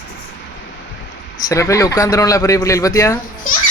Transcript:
சில பிள்ளைகள் உட்காந்துரும்ல, பெரிய பிள்ளைகள் பார்த்தியா?